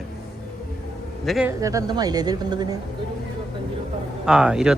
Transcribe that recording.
ഇതൊക്കെ ചേട്ടാ എന്ത് മൈലേജ് കിട്ടുന്നതിന്? ആ.